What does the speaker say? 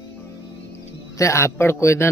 ते आपण कोई दन।